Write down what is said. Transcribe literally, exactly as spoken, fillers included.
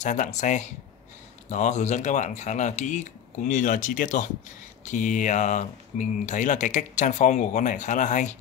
Sang tặng xe. Đó, hướng dẫn các bạn khá là kỹ cũng như là chi tiết rồi. Thì uh, mình thấy là cái cách transform của con này khá là hay.